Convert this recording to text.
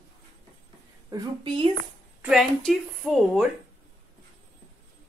Rupees 24.